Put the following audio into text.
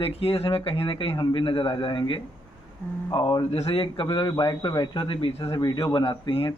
देखिए, इसमें कहीं ना कहीं हम भी नज़र आ जाएंगे। और जैसे ये कभी कभी बाइक पे बैठे होते, पीछे से वीडियो बनाती हैं।